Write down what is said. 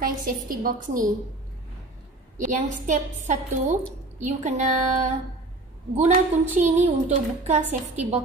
Safety box ni. Yang step 1, you kena guna kunci ni untuk buka safety box.